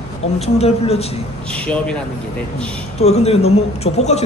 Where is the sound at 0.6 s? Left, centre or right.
Centre.